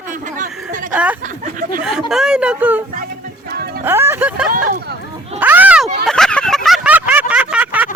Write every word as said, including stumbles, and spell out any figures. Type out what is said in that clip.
Ah, ay, naku. Ah. Ow!